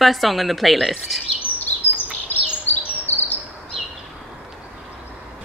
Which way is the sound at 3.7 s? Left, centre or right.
Centre.